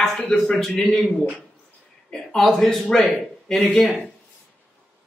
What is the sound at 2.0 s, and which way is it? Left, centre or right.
Speech, centre.